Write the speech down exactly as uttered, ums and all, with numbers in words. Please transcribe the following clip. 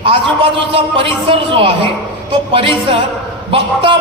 आजूबाजूचा परिसर जो आहे तो परिसर बघता.